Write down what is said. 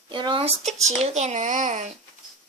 이런 스틱 지우개는